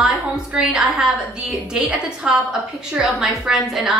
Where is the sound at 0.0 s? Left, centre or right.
Centre.